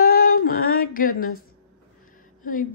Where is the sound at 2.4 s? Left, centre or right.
Left.